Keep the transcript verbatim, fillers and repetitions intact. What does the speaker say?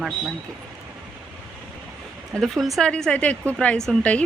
మనకి. అదే ఫుల్ సారీస్ అయితే ఎక్కువ ప్రైస్ ఉంటాయి.